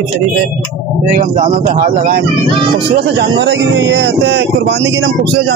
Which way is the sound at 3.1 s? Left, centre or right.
Right.